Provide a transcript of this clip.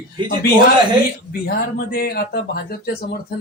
ही जी कौल आहे. बिहारमध्ये आता भाजपच्या समर्थन.